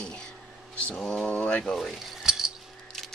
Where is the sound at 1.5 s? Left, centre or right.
Left.